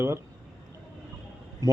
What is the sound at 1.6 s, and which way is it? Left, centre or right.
Speech, right.